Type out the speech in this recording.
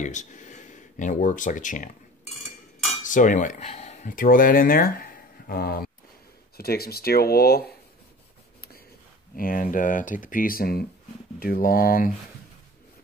Use, and it works like a champ. So anyway, throw that in there. So take some steel wool and take the piece and do long.